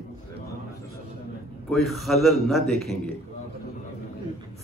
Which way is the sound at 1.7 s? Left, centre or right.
Centre.